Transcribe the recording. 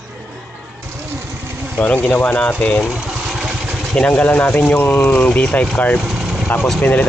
So anong ginawa natin? Tinanggal lang natin yung D-type carb, tapos pinalitan.